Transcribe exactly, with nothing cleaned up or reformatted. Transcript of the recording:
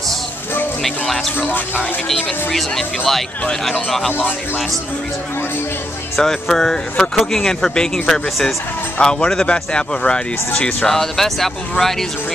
To make them last for a long time. You can even freeze them if you like, but I don't know how long they last in the freezer for. So for, for cooking and for baking purposes, uh, what are the best apple varieties to choose from? Uh, the best apple varieties are pretty